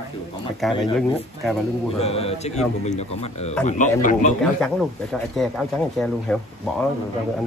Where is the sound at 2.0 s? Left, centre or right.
Centre.